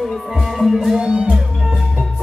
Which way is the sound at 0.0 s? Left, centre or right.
Centre.